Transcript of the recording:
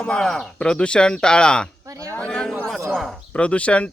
प्रदूषण टाळा. प्रदूषण.